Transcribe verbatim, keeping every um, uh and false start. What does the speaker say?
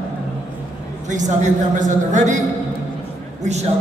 Please have your cameras at the ready. We shall.